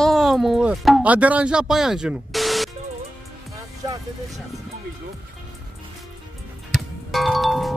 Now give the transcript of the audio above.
Mamă, a deranjat paianjenul. 6 de 6. În mijloc.